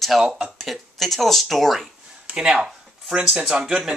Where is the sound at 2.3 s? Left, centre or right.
Centre.